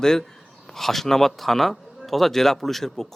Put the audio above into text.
হাসনাবাদ থানা তথা জেলা পুলিশের পক্ষ।